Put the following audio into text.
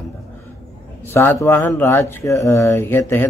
सातवाहन राज के तहत।